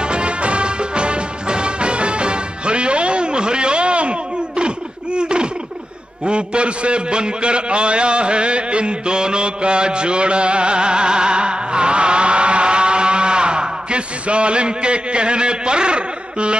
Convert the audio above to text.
हरिओम हरिओम। ऊपर से बनकर आया है इन दोनों का जोड़ा। किस जालिम के कहने पर।